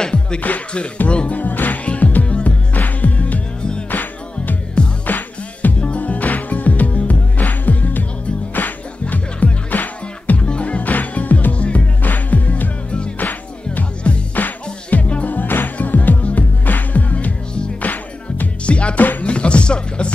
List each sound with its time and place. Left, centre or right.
0.0 s music: left
1.0 s speech: left
1.4 s music: left
2.2 s music: left
2.7 s music: left
3.9 s music: left
10.4 s music: left
12.0 s music: left
15.2 s music: left
18.7 s music: left
18.9 s music: left
19.2 s music: left